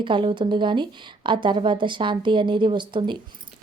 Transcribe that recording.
కలుగుతుంది కానీ ఆ తర్వాత శాంతి అనేది వస్తుంది.